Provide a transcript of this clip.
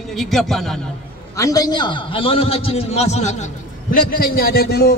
ይገባናል። አንደኛ ሃይማኖታችንን ማስናቅ ነው። ሁለተኛ ደግሞ